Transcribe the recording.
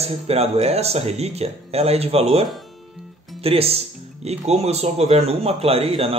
Recuperado essa relíquia, ela é de valor 3. E como eu só governo uma clareira na